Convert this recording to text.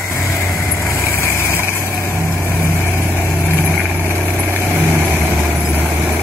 (no speech)